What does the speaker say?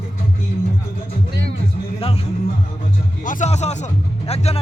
দাঁড়াও। আসো আসো আসো, একজন।